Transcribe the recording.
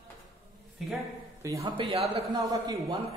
ठीक है, तो यहाँ पे याद रखना होगा कि 1।